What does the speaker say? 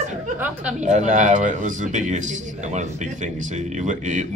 I'll come here. No, it was the biggest, one of the big things. You